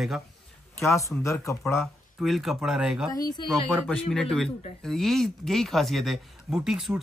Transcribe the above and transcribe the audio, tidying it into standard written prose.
क्या सुंदर कपड़ा, ट्विल कपड़ा रहेगा, प्रॉपर पश्मीना ट्विल। यही खासियत है बुटीक सूट।